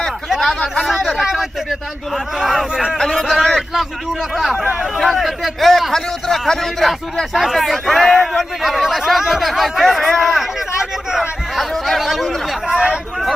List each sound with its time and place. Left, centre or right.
1.0 s speech: centre
4.5 s speech: centre
4.9 s speech: centre
11.5 s speech: centre
12.6 s speech: centre